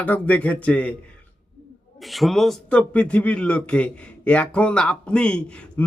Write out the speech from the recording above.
নাটক দেখেছে সমস্ত পৃথিবীর লোকে। এখন আপনি।